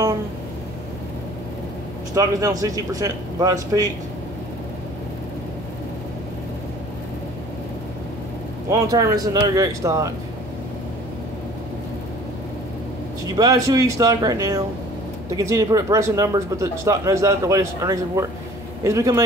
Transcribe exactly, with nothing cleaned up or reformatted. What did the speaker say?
Um, stock is down sixty percent by its peak. Long term, it's another great stock. Should you buy Chewy stock right now? They continue to put up impressive numbers, but the stock knows that the latest earnings report has become a